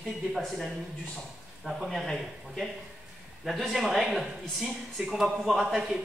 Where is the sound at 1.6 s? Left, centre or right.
Centre.